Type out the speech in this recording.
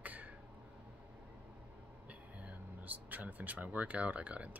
And was trying to finish my workout. I got in